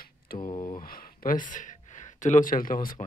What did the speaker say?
तो बस चलो चलता हूँ।